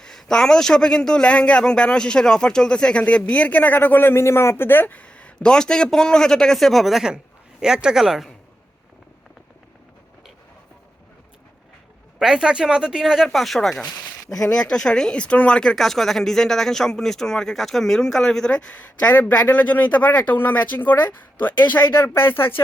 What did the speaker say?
তো আমাদের শপে কিন্তু লেহেঙ্গা এবং বেনারসি শাড়ির অফার চলতেছে। এখান থেকে বিয়ের কেনাকাটা করলে মিনিমাম আপনাদের 10 থেকে 15 হাজার টাকা সেভ হবে। দেখেন এই একটা কালার, প্রাইস থাকছে মাত্র 3500 টাকা। দেখেন এই একটা শাড়ি স্টোন ওয়ার্কের কাজ করে, দেখেন ডিজাইনটা দেখেন সম্পূর্ণ স্টোন ওয়ার্কের কাজ করে, মেরুন কালারের ভিতরে। চাইলে ব্রাইডালের জন্য নিতে পারেন, একটা উন্না ম্যাচিং করে। তো এই শাড়িটার প্রাইস থাকছে।